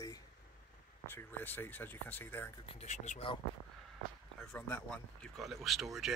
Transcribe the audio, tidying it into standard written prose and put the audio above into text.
The two rear seats, as you can see, they're in good condition as well. Over on that one, you've got a little storage